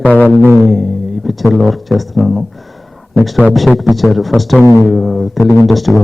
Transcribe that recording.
కావాలని ఈ పిక్చర్లో వర్క్ చేస్తున్నాను. Next Abhishek picture, first time Telugu ఇండస్ట్రీకి.